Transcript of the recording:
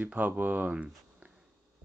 집합은.